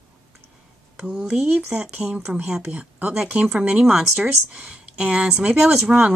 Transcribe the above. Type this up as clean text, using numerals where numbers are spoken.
I believe that came from Happy, oh, that came from Minimonsters. And so maybe I was wrong.